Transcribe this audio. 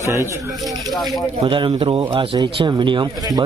Size વધારે મિત્રો આ સાઈઝ છે મીડિયમ.